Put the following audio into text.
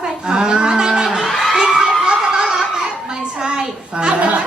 แฟนคลับนะคะไหนไหนมีใครพร้อมจะต้อนรับไหมไม่ใช่ ตายแล้ว อ่ะเดี๋ยว